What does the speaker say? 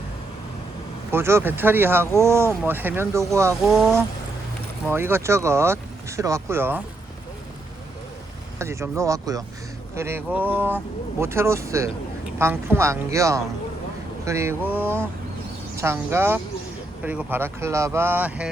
보조 배터리하고 뭐 세면도구하고 뭐 이것저것 실어 왔고요. 까지 좀 넣어 왔고요. 그리고 모테로스 방풍 안경, 그리고 장갑, 그리고 바라클라바,